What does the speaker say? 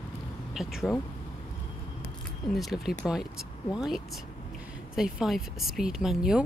Petrol in this lovely bright white. It's a 5-speed manual.